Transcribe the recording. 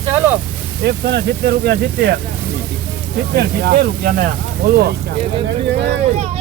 ચાલો. 170 રૂપિયા, 70, 70, 70 રૂપિયા ને બોલો.